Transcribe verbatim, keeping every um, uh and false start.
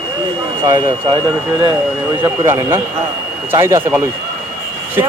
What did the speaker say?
চাহিদা চাহিদা বেশি হলে ওই হিসাব করে আনেন না? চাহিদা আছে ভালোই। শীত।